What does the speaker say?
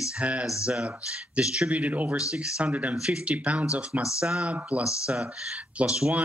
Has distributed over 650 pounds of masa plus wine.